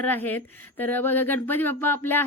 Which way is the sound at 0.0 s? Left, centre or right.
Centre.